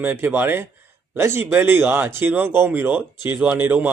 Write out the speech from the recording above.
ပဲဖြစ်ပါတယ်။လက်ရှိပဲလေးကခြေစွမ်းကောင်းပြီးတော့ခြေစွာနေတော့မှ။